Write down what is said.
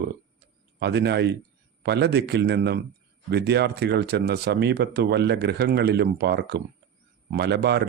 അതിനായി പല ദിക്കിൽ നിന്നും വിദ്യാർത്ഥികൾ ചെന്ന് സമീപത്തു വല്ല ഗൃഹങ്ങളിലും പാർക്കും. മലബാറിൽ.